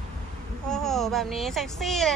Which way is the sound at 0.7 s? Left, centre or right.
Centre.